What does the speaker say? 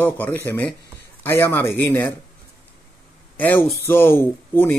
Corrígeme, I am a beginner, Eu sou un.